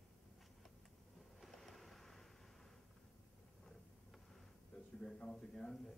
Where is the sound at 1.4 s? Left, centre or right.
Centre.